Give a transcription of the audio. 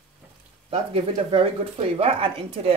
That gives it a very good flavor. And into the